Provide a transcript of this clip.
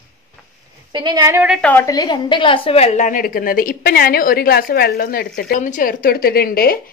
പിന്നെ ഞാനിവിടെ totally 2 glass വെള്ളമാണ് എടുക്കുന്നത്. ഇപ്പം ഞാൻ 1 ഗ്ലാസ് വെള്ളം ഒന്ന് എടുത്തിട്ട് ഒന്ന് ചേർത്ത് കൊടുത്തിട്ടുണ്ട്.